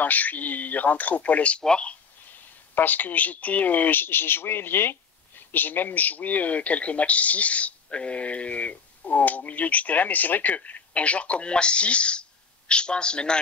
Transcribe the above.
Quand je suis rentré au Pôle Espoir, parce que j'ai joué ailier, j'ai même joué quelques matchs 6 au milieu du terrain, mais c'est vrai qu'un joueur comme moi 6, je pense maintenant.